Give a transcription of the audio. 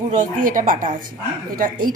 রস দিয়ে এটা বাটা আছে। এটা এই।